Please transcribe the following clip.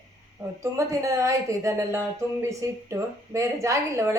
ತುಂಬ ದಿನ ಆಯಿತು ಇದನ್ನೆಲ್ಲ ತುಂಬಿಸಿಟ್ಟು, ಬೇರೆ ಜಾಗಿಲ್ಲ. ಒಳಗೆ.